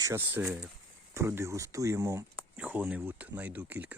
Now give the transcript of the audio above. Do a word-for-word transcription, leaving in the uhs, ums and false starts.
Зараз продегустуємо Хонивуд. Найду кілька.